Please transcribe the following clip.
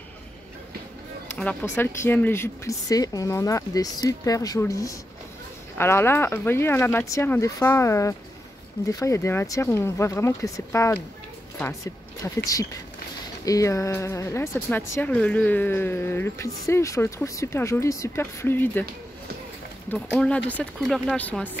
Alors pour celles qui aiment les jupes plissées, on en a des super jolies. Alors là, vous voyez, hein, la matière, hein, des fois, il y a des matières où on voit vraiment que c'est pas... Enfin, ça fait cheap. Et là, cette matière, le plissé, je le trouve super joli, super fluide. Donc on l'a de cette couleur-là, elles sont à